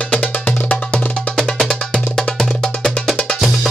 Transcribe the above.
(no speech)